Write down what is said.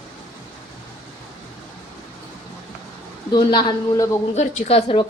दोन लहान मुलं बघून घरची का सर्व.